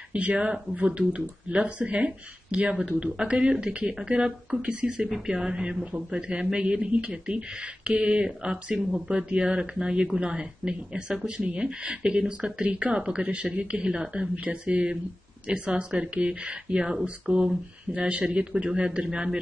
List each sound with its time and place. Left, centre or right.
0.1 s speech: right
13.2 s speech: right
17.9 s speech: right